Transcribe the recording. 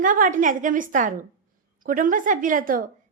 వాటిని అధిగమిస్తారు. కుటుంబ సభ్యులతో.